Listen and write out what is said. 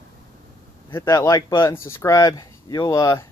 Hit that like button, subscribe. You'll